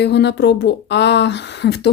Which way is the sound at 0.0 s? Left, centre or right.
Left.